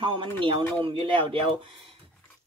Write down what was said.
เฮามันเหนียวนุ่มอยู่แล้ว เดี๋ยว